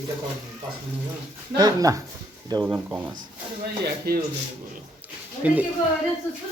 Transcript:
না, এটা ওজন কম আছে। আরে ভাই, একই ওজন গরু। কিন্তু।